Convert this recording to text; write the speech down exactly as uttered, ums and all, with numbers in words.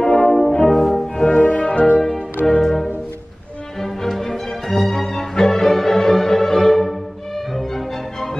(no speech)